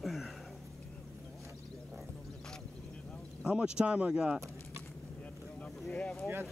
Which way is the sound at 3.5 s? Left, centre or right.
Centre.